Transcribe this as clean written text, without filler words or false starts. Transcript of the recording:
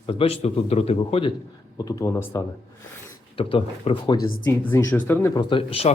Ось бачите, тут дроти виходять, отут вона стане. Тобто при вході з іншої сторони просто шаг.